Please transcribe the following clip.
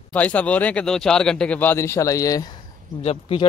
भाई साहब बोल रहे हैं कि 2-4 घंटे के बाद इंशाल्लाह ये जब कीचड़।